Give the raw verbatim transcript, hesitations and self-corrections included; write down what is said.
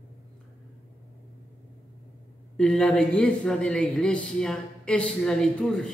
La belleza de la Iglesia es la liturgia.